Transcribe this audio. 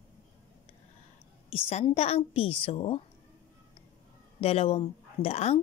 100 piso, 200.